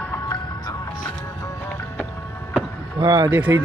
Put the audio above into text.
हाँ देख सही।